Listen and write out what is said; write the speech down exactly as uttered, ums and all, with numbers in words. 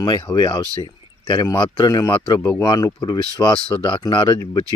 હવે આવશે ત્યારે માત્ર ને માત્ર ભગવાન ઉપર વિશ્વાસ રાખનાર જ બચી.